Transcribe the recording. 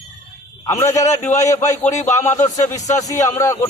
আমরা যারা ডিওয়াইএফআই করি, বাম আদর্শে বিশ্বাসী, আমরা।